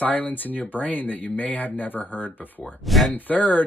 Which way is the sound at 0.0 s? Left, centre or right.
Left.